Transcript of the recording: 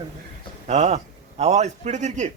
ആ സ്പീഡ് തിരിക്ക്.